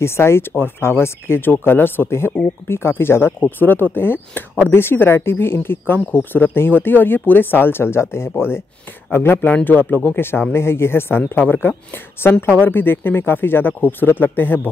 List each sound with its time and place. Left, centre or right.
0.0 s speech: left
2.0 s speech: left
3.4 s speech: left
9.7 s speech: left
10.5 s speech: left
12.2 s speech: left